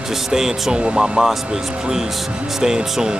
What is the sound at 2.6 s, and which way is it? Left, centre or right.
Speech, centre.